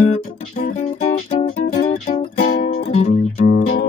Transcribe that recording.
(no speech)